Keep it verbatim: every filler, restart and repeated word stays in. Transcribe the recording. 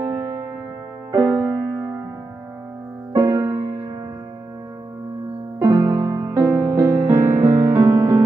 (no speech)